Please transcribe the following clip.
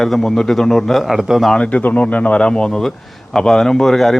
390-ന്റെ അടുത്ത 490-നാണ് വരാൻ പോകുന്നത്. അപ്പോൾ അതിനുമുമ്പ് ഒരു കാര്യം.